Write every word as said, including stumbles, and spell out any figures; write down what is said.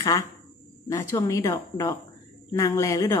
คะ นะช่วงนี้ดอกดอกนางแลหรือดอก